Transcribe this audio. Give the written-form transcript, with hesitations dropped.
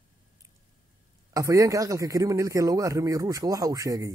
Afhayeenka aqalka Kremlinka ee loogu arrimiyey Ruushka waxa uu sheegay.